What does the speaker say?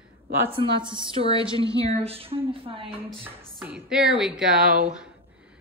Lots and lots of storage in here. I was trying to find, let's see, there we go.